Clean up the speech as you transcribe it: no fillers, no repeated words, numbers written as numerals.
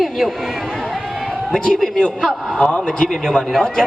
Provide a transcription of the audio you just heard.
မြို့။ မကြီးပင်မြို့။ ဟုတ်။ အော်မကြီးပင်မြို့မှာနေတာ။အော်။